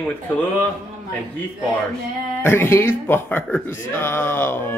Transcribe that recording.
With Kahlua and Heath bars. And Heath bars. Yeah. Oh.